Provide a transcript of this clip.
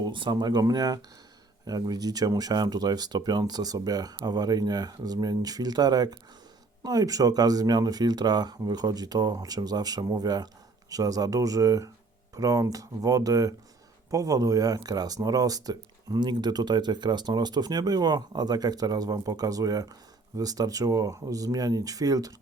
Samego mnie. Jak widzicie, musiałem tutaj w 105 sobie awaryjnie zmienić filterek. No i przy okazji zmiany filtra wychodzi to, o czym zawsze mówię, że za duży prąd wody powoduje krasnorosty. Nigdy tutaj tych krasnorostów nie było, a tak jak teraz Wam pokazuję, wystarczyło zmienić filtr.